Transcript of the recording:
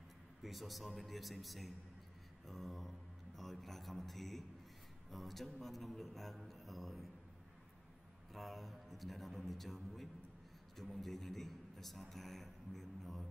ពី social media ផ្សេងផ្សេងដោយប្រើកម្មវិធីអញ្ចឹងបានខ្ញុំលើកឡើងប្រើ Internet Download Manager មួយយកមកនិយាយថ្ងៃនេះដោយសារតែមាន។